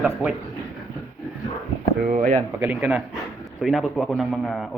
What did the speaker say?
Kuwait. So ayan, pagaling ka na. So inabot po ako ng mga